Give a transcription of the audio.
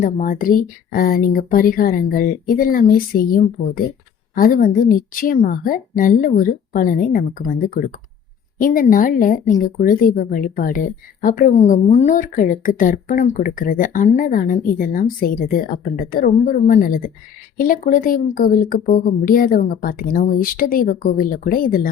இந்த மாதிரி நீங்கள் பரிகாரங்கள் இதெல்லாமே செய்யும் போது அது வந்து நிச்சயமாக நல்ல ஒரு பலனை நமக்கு வந்து கொடுக்கும். இந்த நாளில் நீங்கள் குலதெய்வ வழிபாடு, அப்புறம் உங்கள் முன்னோர்களுக்கு தர்ப்பணம் கொடுக்கறது, அன்னதானம் இதெல்லாம் செய்கிறது அப்படின்றது ரொம்ப ரொம்ப நல்லது. இல்லை குலதெய்வம் கோவிலுக்கு போக முடியாதவங்க பார்த்தீங்கன்னா உங்கள் இஷ்ட தெய்வ கோவிலில் கூட இதெல்லாம்.